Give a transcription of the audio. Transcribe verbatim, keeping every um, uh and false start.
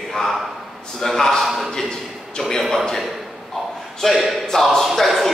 它，使得它形成键结，就没有断键。好，所以早期在做。